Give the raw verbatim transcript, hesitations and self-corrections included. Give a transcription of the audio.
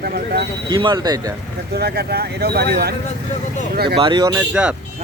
কি মালটা এটা? এটা দোড়া কাটা, এটাও বাড়ি ওয়ান। এটা বাড়ি অনেক জাত।